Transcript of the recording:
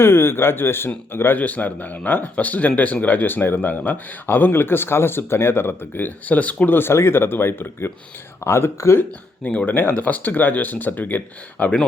கிராஜுவேஷனாக இருந்தாங்கன்னா, first generation கிராஜுவேஷனாக இருந்தாங்கன்னா அவங்களுக்கு ஸ்காலர்ஷிப் தனியாக தர்றதுக்கு, சில கூடுதல் சலுகை தரத்துக்கு வாய்ப்பு இருக்குது. அதுக்கு நீங்கள் உடனே அந்த first graduation certificate அப்படின்னு.